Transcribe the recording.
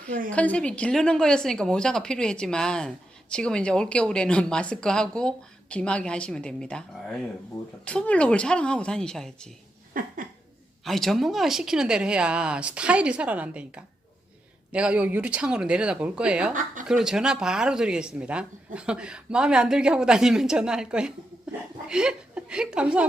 컨셉이 기르는 거였으니까 모자가 필요했지만 지금은 이제 올겨울에는 마스크하고 귀마개 하시면 됩니다. 아예 뭐 투블럭을 자랑하고 다니셔야지. 아니, 전문가가 시키는 대로 해야 스타일이 살아난다니까. 내가 요 유리창으로 내려다 볼 거예요. 그리고 전화 바로 드리겠습니다. 마음에 안 들게 하고 다니면 전화할 거예요. 감사합니다.